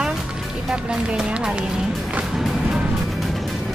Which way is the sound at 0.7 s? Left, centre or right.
Centre.